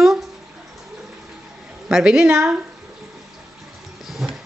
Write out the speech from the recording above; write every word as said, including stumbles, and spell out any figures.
Marvellina?